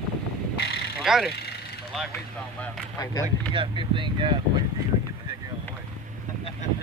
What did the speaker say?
I got it. But like we was talking about, I got it. You got 15 guys waiting for you to get the heck out of the way.